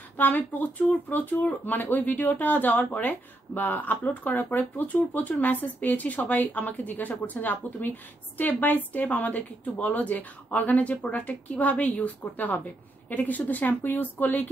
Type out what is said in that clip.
তো আমি প্রচুর প্রচুর মানে ওই ভিডিওটা যাওয়ার পরে বা আপলোড করার পরে প্রচুর প্রচুর মেসেজ পেয়েছি। সবাই আমাকে জিজ্ঞাসা করছেন যে আপু তুমি step by step আমাদেরকে একটু বলো যে অর্গানের যে প্রোডাক্টটা কিভাবে ইউজ করতে হবে, এটা কি শুধু শ্যাম্পু ইউজ করলেই কি